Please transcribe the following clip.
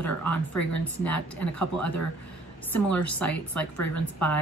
That are on FragranceNet and a couple other similar sites like FragranceBuy.